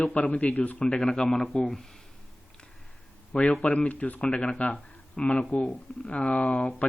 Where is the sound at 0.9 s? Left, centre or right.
Centre.